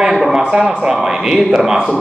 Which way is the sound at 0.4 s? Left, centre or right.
Centre.